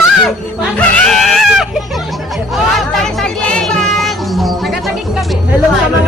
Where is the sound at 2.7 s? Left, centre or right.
Centre.